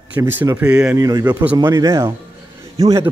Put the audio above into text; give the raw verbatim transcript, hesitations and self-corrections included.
Can't be sitting up here and, you know, you better put some money down. You had to.